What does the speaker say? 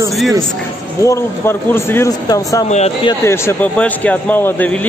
Свирск. World Parkour Свирск, там самые отпетые ШППшки от мала до велика.